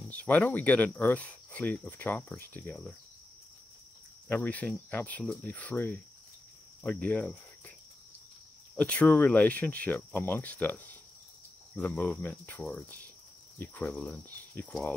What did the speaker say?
Why don't we get an Earth fleet of choppers together? Everything absolutely free. A gift. A true relationship amongst us. The movement towards equivalence, equality.